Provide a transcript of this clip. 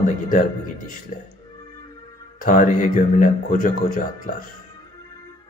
Da gider bu gidişle. Tarihe gömülen koca koca adlar.